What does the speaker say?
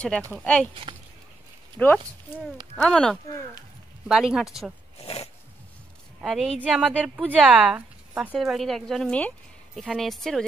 দেখো এই রোজ আমনো বালি ঘাঁটছো। আর এই যে আমাদের পূজা, পাশের বাড়ির একজন মেয়ে এখানে এসছে রোজের।